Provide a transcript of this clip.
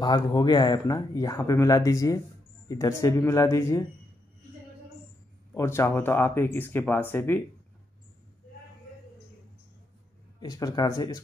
भाग हो गया है अपना। यहाँ पे मिला दीजिए, इधर से भी मिला दीजिए, और चाहो तो आप एक इसके बाद से भी इस प्रकार से।